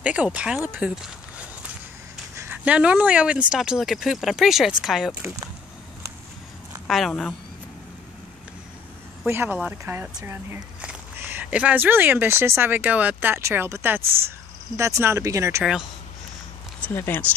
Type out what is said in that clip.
Big old pile of poop. Now, normally I wouldn't stop to look at poop, but I'm pretty sure it's coyote poop. I don't know. We have a lot of coyotes around here. If I was really ambitious, I would go up that trail, but that's not a beginner trail. It's an advanced